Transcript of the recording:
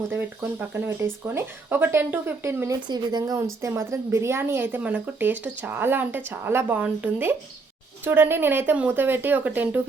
మూత పెట్టుకొని పక్కన పెట్టేసుకొని ఒక 10 to 15 minutes ఈ విధంగా ఉంచితే మాత్రం బిర్యానీ అయితే మనకు టేస్ట్ చాలా అంటే చాలా బాగుంటుంది. చూడండి, నేనైతే మూత పెట్టి ఒక 10 to